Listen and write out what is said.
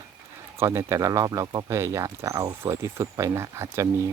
ก็ในแต่ละรอบเราก็พยายามจะเอาสวยที่สุดไปนะ อาจจะมี